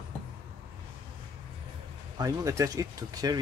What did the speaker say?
I will attach it to carry